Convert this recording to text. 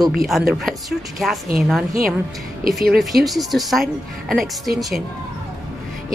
Be under pressure to cash in on him if he refuses to sign an extension.